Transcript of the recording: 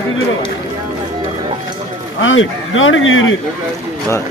ഇതാണ് കീര്.